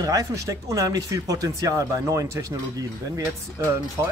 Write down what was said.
In Reifen steckt unheimlich viel Potenzial bei neuen Technologien. Wenn wir jetzt einen